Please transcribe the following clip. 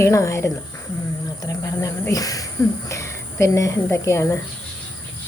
ക്ഷീണമായിരുന്നു. അത്രയും പറഞ്ഞാൽ മതി. പിന്നെ എന്തൊക്കെയാണ്?